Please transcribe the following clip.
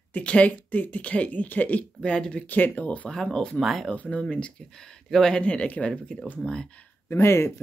Det kan ikke, I kan ikke være det bekendt over for ham, over for mig, over for noget menneske. Det kan godt være, at han heller ikke kan være det bekendt over for mig. Hvem har jeg?